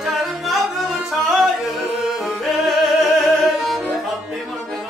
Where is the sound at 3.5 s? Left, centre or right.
Centre.